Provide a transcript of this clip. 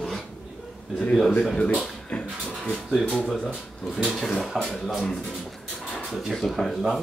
There's a bit of fat. Okay, so you hold first, huh? Okay. Check the heart and lungs. So check the heart and lungs.